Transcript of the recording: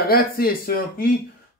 Ragazzi, e sono qui